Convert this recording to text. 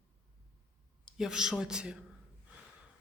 Я в шоці.